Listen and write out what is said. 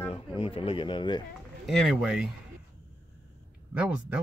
We ain't finna look at none of that. Anyway, that was